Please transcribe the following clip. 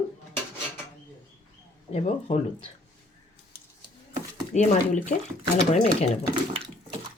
দেব হলুদ দিয়ে মাছগুলিকে ভালো করে মেখে নেব।